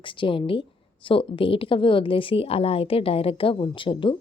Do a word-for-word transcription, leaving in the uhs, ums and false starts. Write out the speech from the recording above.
చేయండి. సో వేటికవి వదిలేసి అలా అయితే డైరెక్ట్గా ఉంచొద్దు.